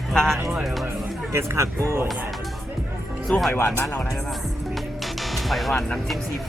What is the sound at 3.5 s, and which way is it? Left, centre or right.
Speech, left.